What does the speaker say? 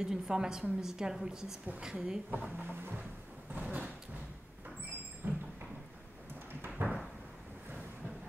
D'une formation musicale requise pour créer.